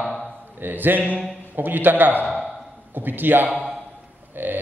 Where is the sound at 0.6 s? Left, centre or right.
Right.